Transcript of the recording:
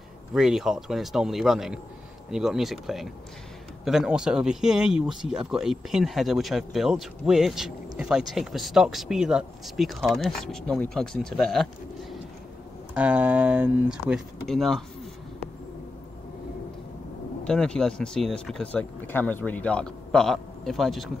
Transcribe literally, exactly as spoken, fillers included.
Really hot when it's normally running and you've got music playing. But then also over here you will see I've got a pin header which I've built, which if I take the stock speaker, speaker harness, which normally plugs into there, and with enough, don't know if you guys can see this because like the camera's really dark, but if I just